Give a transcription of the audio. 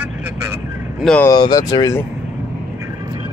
No, that's everything.